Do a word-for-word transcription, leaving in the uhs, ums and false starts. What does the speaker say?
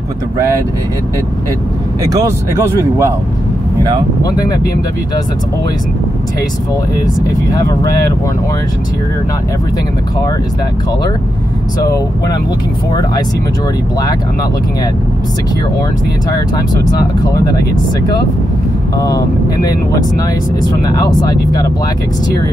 With the red, it, it, it, it goes, it goes really well, you know? One thing that B M W does that's always tasteful is if you have a red or an orange interior, not everything in the car is that color. So when I'm looking forward, I see majority black. I'm not looking at secure orange the entire time, so it's not a color that I get sick of. Um, and then what's nice is from the outside, you've got a black exterior.